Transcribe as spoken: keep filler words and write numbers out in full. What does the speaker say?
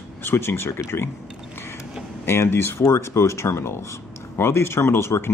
Switching circuitry, and these four exposed terminals. While these terminals were connected